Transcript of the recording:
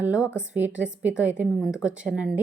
ఒక స్వీట్ రెసిపీతో అయితే మీ ముందుకు వచ్చానండి.